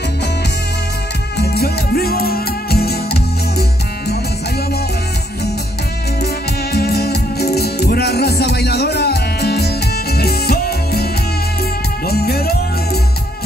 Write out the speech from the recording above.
Échale, primo. Ahí vamos, ahí vamos. Pura raza bailadora. Eso. Loquero.